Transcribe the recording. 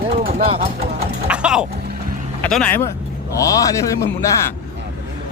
นี่มือหมุนหน้าครับ อ้าว อ่ะตัวไหนมั้งอ๋ออันนี้ไม่มือหมุนหน้า